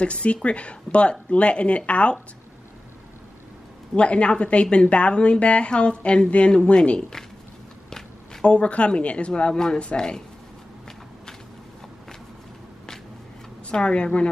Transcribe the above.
A secret, but letting it out, letting out that they've been battling bad health and then winning, overcoming it is what I want to say. Sorry, I went